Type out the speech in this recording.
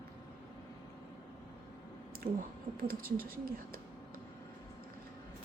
우와, 혓바닥 진짜 신기하다.